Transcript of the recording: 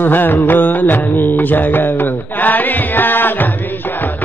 Hango Lami Shagamu. Yarinya Lami.